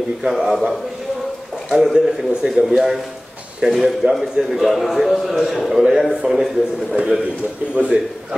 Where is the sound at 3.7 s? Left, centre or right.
Centre.